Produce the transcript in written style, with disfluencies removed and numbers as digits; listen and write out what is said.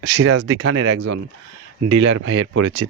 সিরাজদি খানের একজন ডিলার ভাইয়ের পরিচিত।